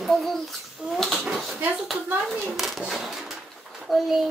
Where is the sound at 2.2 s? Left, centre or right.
Centre.